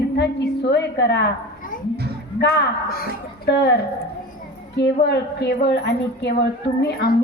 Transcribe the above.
तीर्थाची सोय करा. का तर केवळ केवळ आणि केवळ तुम्ही आम्ही.